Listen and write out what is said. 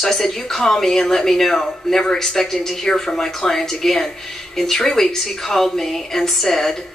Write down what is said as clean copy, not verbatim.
So I said, you call me and let me know, never expecting to hear from my client again. In 3 weeks, he called me and said,